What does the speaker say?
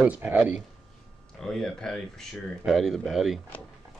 It's Patty. Oh yeah, Patty for sure. Patty the Batty.